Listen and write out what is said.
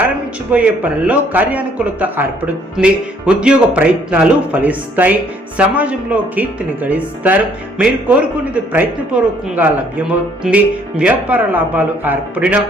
ప్రారంభించబోయే పనుల్లో కార్యానుకూలత ఏర్పడుతుంది. ఉద్యోగ ప్రయత్నాలు ఫలిస్తాయి. సమాజంలో కీర్తిని గడిస్తారు. మీరు కోరుకునేది ప్రయత్నపూర్వకంగా లభ్యమవుతుంది. వ్యాపార లాభాలు ఏర్పడిన.